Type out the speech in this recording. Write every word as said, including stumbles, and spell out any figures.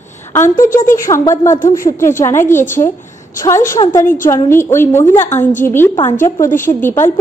আন্তর্জাতিক সংবাদ মাধ্যম সূত্রে জানা গিয়েছে, ছয় সন্তানের জননী ওই মহিলা আইনজীবী পাঞ্জাব প্রদেশের দীপালপুর।